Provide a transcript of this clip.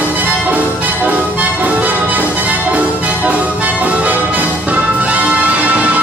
(no speech)